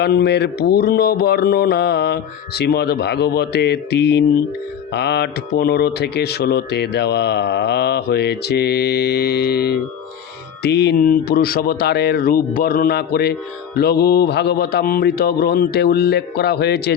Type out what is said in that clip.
জন্মের পূর্ণ বর্ণনা শ্রীমদ্ ভাগবতে 3:8-15 থেকে 16-তে দেওয়া হয়েছে। 3 পুরুষ অবতারের রূপ বর্ণনা করে লঘু ভাগবতামৃত গ্রন্থে উল্লেখ করা হয়েছে।